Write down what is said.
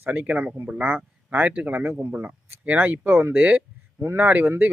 சனிக்கிழமை கும்பிடலாம், ஞாயிற்றுக்கிழமையும் கும்பிடலாம். ஏன்னா இப்போ வந்து முன்னாடி வந்து.